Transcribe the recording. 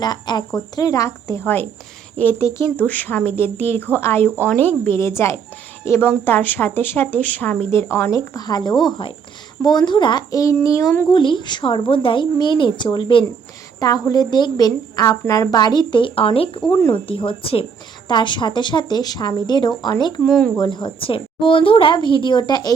একত্রে রাখতে হয়। এতে কিন্তু স্বামীদের দীর্ঘ আয়ু অনেক বেড়ে যায় এবং তার সাথে সাথে স্বামীদের অনেক ভালোও হয়। বন্ধুরা, এই নিয়মগুলি সর্বদাই মেনে চলবেন, তাহলে দেখবেন আপনার বাড়িতে অনেক উন্নতি হচ্ছে, তার সাথে সাথে স্বামীদেরও অনেক মঙ্গল হচ্ছে। বন্ধুরা, ভিডিওটা।